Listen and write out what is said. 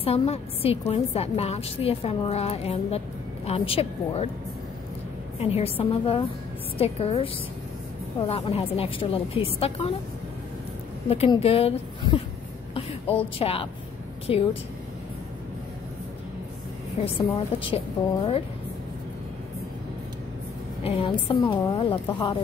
Some sequins that match the ephemera and the chipboard. And here's some of the stickers. Well, that one has an extra little piece stuck on it. Looking good. Old chap. Cute. Here's some more of the chipboard. And some more. Love the hot